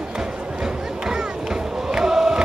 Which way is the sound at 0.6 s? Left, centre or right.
Centre.